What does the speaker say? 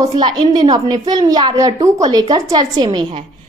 खोसला इन दिनों अपने फिल्म यारगर 2 को लेकर चर्चे में है।